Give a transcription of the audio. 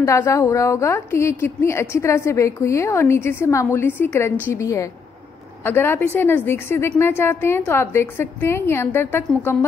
अंदाज़ा हो रहा होगा कि ये कितनी अच्छी तरह से बेक हुई है और नीचे से मामूली सी क्रंची भी है। अगर आप इसे नज़दीक से देखना चाहते हैं तो आप देख सकते हैं ये अंदर तक मुकम्मल।